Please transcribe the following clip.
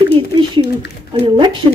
Be an issue on election.